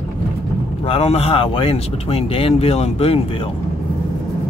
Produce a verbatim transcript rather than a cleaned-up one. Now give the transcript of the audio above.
Right on the highway, and it's between Danville and Boonville.